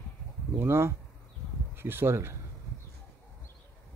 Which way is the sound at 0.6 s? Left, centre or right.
Right.